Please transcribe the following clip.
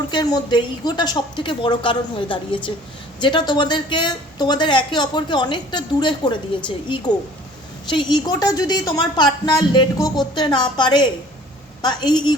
সম্পর্কের মধ্যে ইগোটা সব থেকে বড় কারণ হয়ে দাঁড়িয়েছে, যেটা তোমাদেরকে, তোমাদের একে অপরকে অনেকটা দূরে করে দিয়েছে ইগো। সেই ইগোটা যদি তোমার partner let go করতে না পারে বা এই।